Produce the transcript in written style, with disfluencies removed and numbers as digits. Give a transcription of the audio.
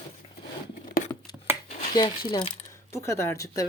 Gel Çilem. Bu kadarcık da.